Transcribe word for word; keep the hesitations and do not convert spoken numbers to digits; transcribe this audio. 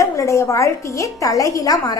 உங்களுடைய வாழ்க்கையே தலைகீழா மாற.